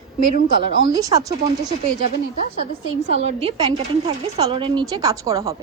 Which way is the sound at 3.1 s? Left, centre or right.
Right.